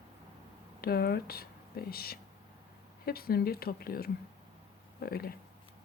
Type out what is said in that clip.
4, 5. Hepsini bir topluyorum. Böyle.